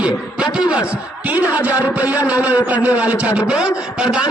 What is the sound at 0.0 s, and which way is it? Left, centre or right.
Speech, centre.